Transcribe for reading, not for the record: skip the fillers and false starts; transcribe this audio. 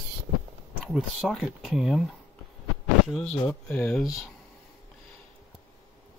With SocketCAN, shows up as